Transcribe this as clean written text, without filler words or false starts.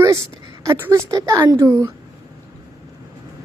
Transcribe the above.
A twisted Andrew.